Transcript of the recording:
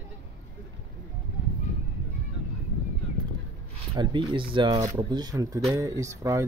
ال P is the preposition. Today is Friday.